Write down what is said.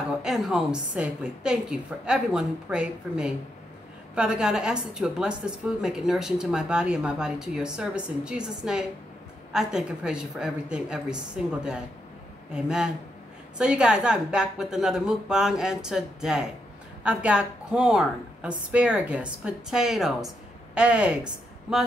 And home safely. Thank you for everyone who prayed for me. Father God, I ask that you would bless this food, make it nourishing to my body and my body to your service. In Jesus' name, I thank and praise you for everything every single day. Amen. So you guys, I'm back with another mukbang, and today I've got corn, asparagus, potatoes, eggs,